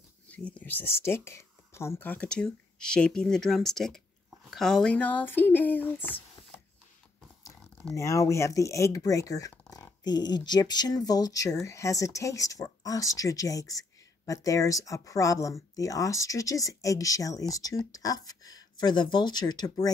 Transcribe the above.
See, there's a stick, the palm cockatoo, shaping the drumstick, calling all females. Now we have the Eggbreaker. The Egyptian vulture has a taste for ostrich eggs, but there's a problem. The ostrich's eggshell is too tough for the vulture to break.